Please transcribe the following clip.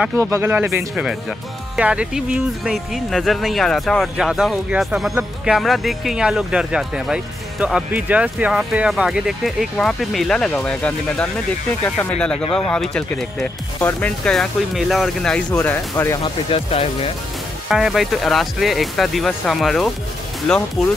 आके वो बगल वाले बेंच पे बैठ जा। क्लैरिटी व्यूज़ नहीं थी, नज़र नहीं आ रहा था और ज़्यादा हो गया था, मतलब कैमरा देख के यहाँ लोग डर जाते हैं भाई। तो अब भी जस्ट यहाँ पे अब आगे देखते हैं, एक वहाँ पे मेला लगा हुआ है गांधी मैदान में, देखते हैं कैसा मेला लगा हुआ है, वहाँ भी चल के देखते हैं। गवर्नमेंट का यहाँ कोई मेला ऑर्गेनाइज हो रहा है और यहाँ पे जस्ट आए हुए हैं। है भाई। तो राष्ट्रीय एकता दिवस समारोह लौह पुरुष।